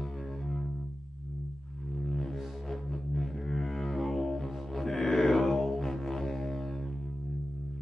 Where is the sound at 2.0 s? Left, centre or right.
Centre.